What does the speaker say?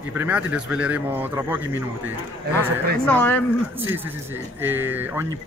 I premiati li sveleremo tra pochi minuti. È una sorpresa? No, Sì. E ogni